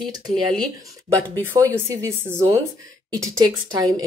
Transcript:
It clearly, but before you see these zones, it takes time.